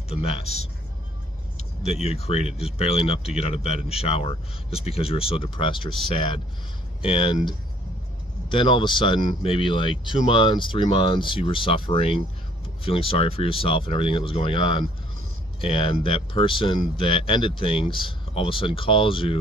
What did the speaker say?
The mess that you had created, just barely enough to get out of bed and shower just because you were so depressed or sad. And then all of a sudden, maybe like 2 months, 3 months, you were suffering, feeling sorry for yourself and everything that was going on. And that person that ended things all of a sudden calls you.